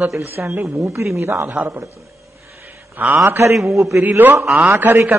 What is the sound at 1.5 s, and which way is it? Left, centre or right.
Speech, right.